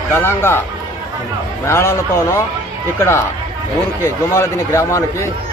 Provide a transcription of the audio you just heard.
ఘనంగా మేళాలతోనూ ఇక్కడ ఊరికి జుమాలదిని గ్రామానికి.